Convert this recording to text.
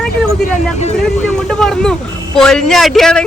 കുതിര കൊണ്ട് പറന്നു. പൊരിഞ്ഞ അടിയാണ്.